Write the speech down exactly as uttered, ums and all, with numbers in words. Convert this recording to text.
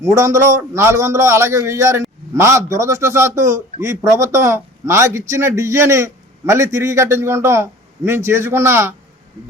మూడు వందలు, నాలుగు వందలు, అలాగే వెయ్యి. రెండు. మా దురదృష్టవశాత్తు ఈ ప్రభుత్వం మాకిచ్చిన డిఏని మళ్ళీ తిరిగి కట్టించుకుంటాం. మేము చేసుకున్న.